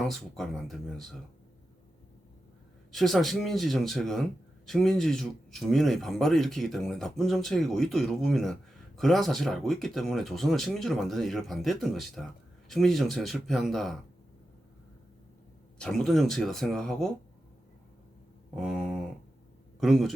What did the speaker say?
프랑스 국가를 만들면서. 실상 식민지 정책은 식민지 주민의 반발을 일으키기 때문에 나쁜 정책이고 이토 히로부미는 그러한 사실을 알고 있기 때문에 조선을 식민지로 만드는 일을 반대했던 것이다. 식민지 정책은 실패한다. 잘못된 정책이다 생각하고 그런 거죠.